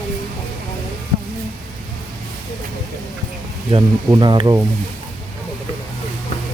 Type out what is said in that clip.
ยันอุณารมณ์